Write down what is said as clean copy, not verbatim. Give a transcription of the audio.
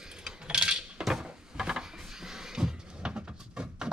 (no speech)